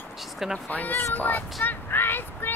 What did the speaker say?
She's gonna find a spot.